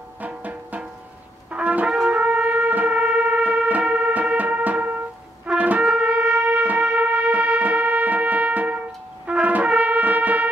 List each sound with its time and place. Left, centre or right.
0.2 s music: right